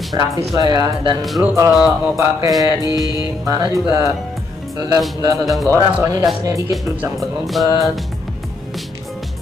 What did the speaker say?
Praktis lah ya. Dan lu kalau mau pakai di mana juga nggak ngeganggu orang, soalnya asapnya dikit, lu bisa ngumpet-ngumpet.